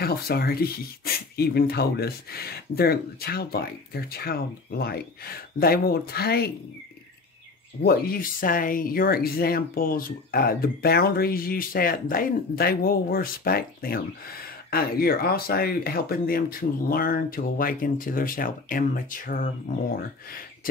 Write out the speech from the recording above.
Elves already even told us they're childlike. They're childlike. They will take what you say, your examples, the boundaries you set, they will respect them. You're also helping them to learn to awaken to themselves and mature more.